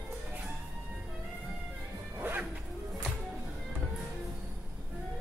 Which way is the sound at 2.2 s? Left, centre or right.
Right.